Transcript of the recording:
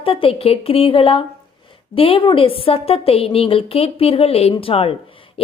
சத்தத்தை கேட்கிறீர்களா? தேவனுடைய சத்தத்தை நீங்கள் கேட்பீர்கள் என்றால்.